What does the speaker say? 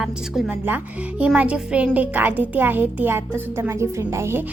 आमच्या स्कूलमधला. ही माझी फ्रेंड एक आदिती आहे, ती आत्तासुद्धा माझी फ्रेंड आहे.